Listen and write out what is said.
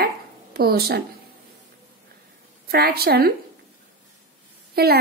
Portion. Fraction. இல்ல.